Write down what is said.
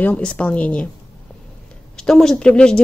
Исполнении. Что может привлечь